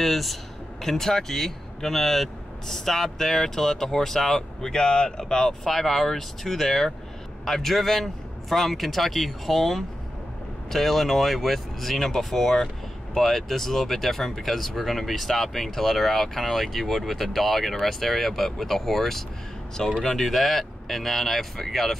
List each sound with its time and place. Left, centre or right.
0.0 s speech: centre
4.6 s speech: left
5.6 s speech: centre